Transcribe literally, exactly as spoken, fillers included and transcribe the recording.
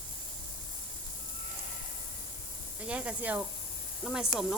แล้วยายก็สิเอา หน่อไม้ส้มลง